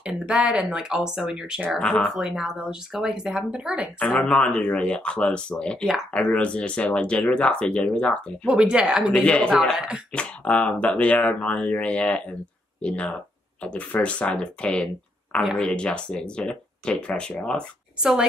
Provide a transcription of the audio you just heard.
In the bed and like also in your chair. Hopefully now they'll just go away because they haven't been hurting. So. And we're monitoring it closely. Yeah. Everyone's going to say, like, go to a doctor, go to a doctor. Well, we did. I mean, they know about it. But we are monitoring it, and, you know, at the first sign of pain, I'm readjusting to take pressure off. So like